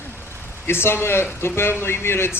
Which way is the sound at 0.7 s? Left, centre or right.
Left.